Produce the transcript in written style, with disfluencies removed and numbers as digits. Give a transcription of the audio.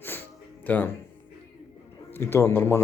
Так. І то нормально.